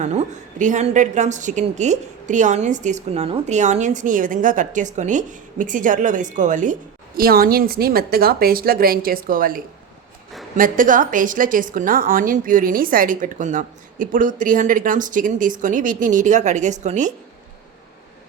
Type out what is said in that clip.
300 grams చికెన్కి 3 onions తీసుకున్నాను. 3 ఆనియన్స్ని ఈ విధంగా కట్ చేసుకొని మిక్సీ జార్లో వేసుకోవాలి. ఈ ఆనియన్స్ని మెత్తగా పేస్ట్లా గ్రైండ్ చేసుకోవాలి. మెత్తగా పేస్ట్లా చేసుకున్న ఆనియన్ ప్యూరీని సైడ్కి పెట్టుకుందాం. ఇప్పుడు 300 గ్రామ్స్ చికెన్ తీసుకొని వీటిని నీట్గా కడిగేసుకొని.